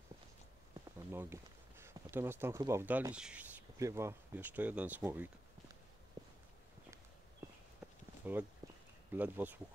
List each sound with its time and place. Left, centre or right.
0.9 s speech: centre
6.2 s walk: centre
7.4 s walk: centre
8.2 s speech: centre
8.6 s a sound: centre
9.1 s speech: centre